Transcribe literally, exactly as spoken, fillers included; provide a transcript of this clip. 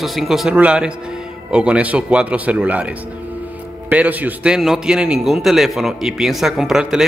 Cinco celulares o con esos cuatro celulares. Pero si usted no tiene ningún teléfono y piensa comprar teléfono,